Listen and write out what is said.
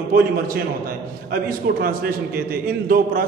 Polymer chain होता है। अब इसको ट्रांसलेशन कहते हैं। इन दो।